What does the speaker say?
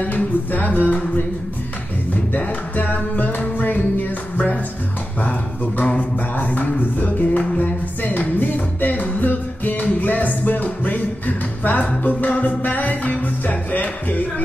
You a diamond ring, and if that diamond ring is brass, Papa gonna buy you a looking glass, and if that looking glass will ring, Papa gonna buy you a chocolate cake.